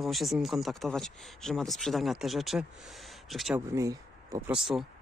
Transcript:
Się z nim kontaktować, że ma do sprzedania te rzeczy, że chciałbym jej po prostu.